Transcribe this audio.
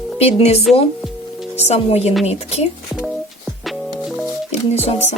Під низом самої нитки. Під низом.